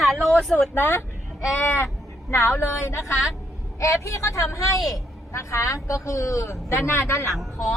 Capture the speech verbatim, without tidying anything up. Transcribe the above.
Low สุดนะ แอร์หนาวเลยนะคะ แอร์พี่ก็ทำให้นะคะ ก็คือด้านหน้าด้านหลังพร้อม